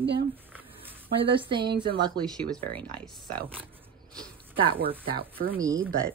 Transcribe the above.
One of those things. And luckily she was very nice. So that worked out for me. But